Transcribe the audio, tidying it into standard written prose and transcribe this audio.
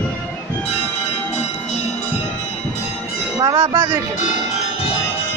Va, va, Patrick.